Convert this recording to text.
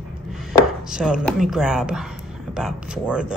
So let me grab about 4 of